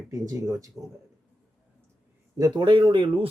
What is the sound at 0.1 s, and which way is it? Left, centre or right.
Speech, right.